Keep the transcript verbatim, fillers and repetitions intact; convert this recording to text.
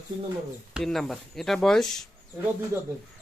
তিন নম্বর ভাই। তিন নাম্বার, এটার বয়স? এটাও দুই দাঁত ভাই।